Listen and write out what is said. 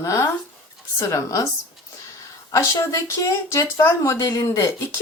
Sıramız. Aşağıdaki cetvel modelinde iki